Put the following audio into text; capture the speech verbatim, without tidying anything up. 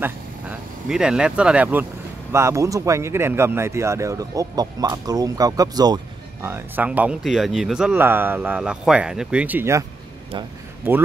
Này, đấy, mí đèn led rất là đẹp luôn. Và bốn xung quanh những cái đèn gầm này thì đều được ốp bọc mạ chrome cao cấp rồi. Đấy, sáng bóng thì nhìn nó rất là là là khỏe nhé quý anh chị nhá. Đấy, bốn.